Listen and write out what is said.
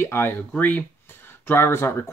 I agree. Drivers aren't required.